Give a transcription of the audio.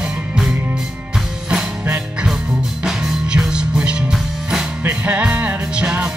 The way. That couple just wishing they had a child.